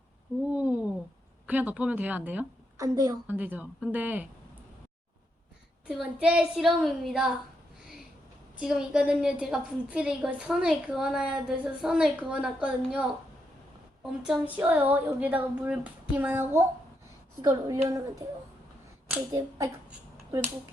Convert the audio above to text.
오, 그냥 덮으면 돼요, 안 돼요? 안 돼요. 안 되죠. 근데 두 번째 실험입니다. 지금 이거는요, 제가 분필에 이걸 선을 그어놔야 돼서 선을 그어놨거든요. 엄청 쉬워요. 여기다가 물을 붓기만 하고 이걸 올려놓으면 돼요. 자, 이제 아이고, 물 붓기.